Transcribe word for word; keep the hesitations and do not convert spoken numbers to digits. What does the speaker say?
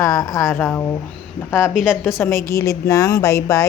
Araw. Nakabilad to sa may gilid ng baybay.